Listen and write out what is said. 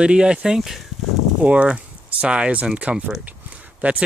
I think, or size and comfort. That's